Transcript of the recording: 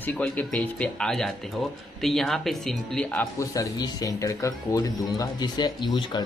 Call के page पे आ जाते हो तो यहाँ पे सिंपली आपको सर्विस सेंटर का कोड दूंगा जिसे यूज कर।